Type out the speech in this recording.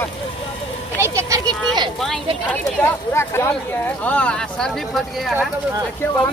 नहीं, चक्कर कितनी है? पूरा खराब है। हाँ, सर भी फट गया है। देखिए।